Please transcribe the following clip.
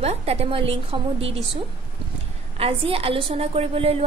তাতে মই লিংকসমূহ দি দিছোঁ। আজি আলোচনা কৰিবলৈ লোৱা।